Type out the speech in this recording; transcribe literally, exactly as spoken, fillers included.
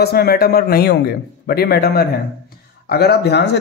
में मेटामर नहीं होंगे, बट ये मेटामर हैं। अगर आप ध्यान से।